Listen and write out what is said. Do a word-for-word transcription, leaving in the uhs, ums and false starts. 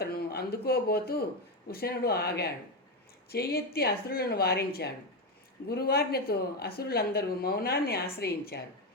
అందుకోబోతూ ఉశనుడు ఆగాడు. చెయ్యెత్తి అసురులను వారించాడు. గురువాజ్ఞతో అసురులందరూ మౌనాన్ని ఆశ్రయించారు.